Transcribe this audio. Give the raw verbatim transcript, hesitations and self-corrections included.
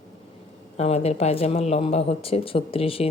আমাদের পায়জামার লম্বা হচ্ছে ছত্রিশ।